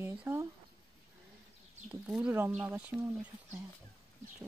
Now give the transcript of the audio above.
위해서 이렇게 무를 엄마가 심어 놓으셨어요. 이쪽.